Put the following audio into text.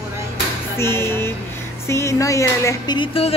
Sí, sí, no, y el espíritu.